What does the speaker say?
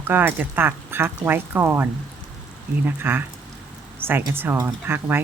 ก็จะตักพักไว้ก่อน นี่นะคะ ใส่กระชอนพักไว้